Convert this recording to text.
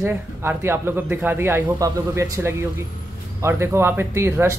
आरती आप लोगों को दिखा दी, I hope आप लोगों को भी अच्छी लगी होगी। और देखो वहाँ पे इतनी रश।